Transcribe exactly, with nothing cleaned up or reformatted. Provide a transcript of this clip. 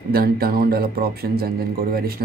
Then turn on developer options and then go to additional.